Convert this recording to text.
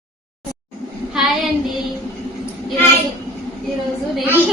Hi అండి, ఈరోజు నేను.